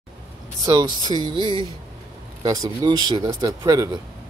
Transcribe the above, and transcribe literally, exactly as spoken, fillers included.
Toast T V. Got some new shit. That's that Predator.